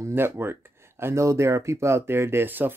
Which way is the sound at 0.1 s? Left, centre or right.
Right.